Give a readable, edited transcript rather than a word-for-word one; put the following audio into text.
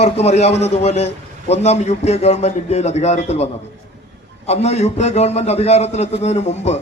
എല്ലാവർക്കും അറിയാവുന്നതുപോലെ ഒന്നാം UPA government ഇന്ത്യയിൽ അധികാരത്തിൽ വന്നത്. അന്ന് UPA government അധികാരത്തിലെത്തുന്നതിന് മുമ്പ്.